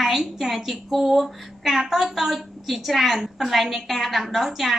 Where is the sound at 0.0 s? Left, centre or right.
Centre.